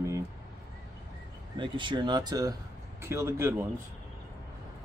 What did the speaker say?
Making sure not to kill the good ones.